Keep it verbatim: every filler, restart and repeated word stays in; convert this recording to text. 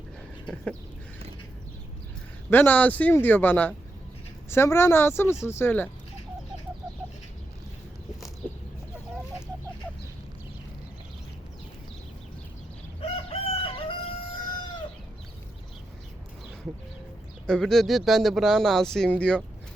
Ben ağasıyım diyor bana. Sen buranın ağası mısın söyle. Öbürü de diyor ben de buranın ağasıyım diyor.